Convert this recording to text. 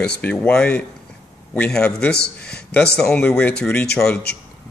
USB. Why we have this? That's the only way to recharge.